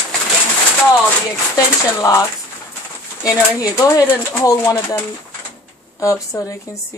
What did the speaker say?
install the extension locks in her hair. Go ahead and hold one of them up so they can see.